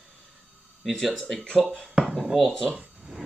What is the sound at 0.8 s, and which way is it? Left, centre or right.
Speech, centre.